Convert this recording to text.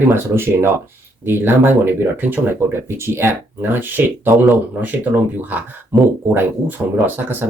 ဒီမှာဆိုလို့ရှိရင်တော့ ဒီလမ်းပိုင်းကိုနေပြီးတော့ ထိန်းချုပ်နိုင်ဖို့အတွက် BGF နော် ရှစ်သုံးလုံးနော် ရှစ်သုံးလုံးဗျူဟာမှူးကိုယ်တိုင်ဦးဆောင်ပြီးတော့ စကစ။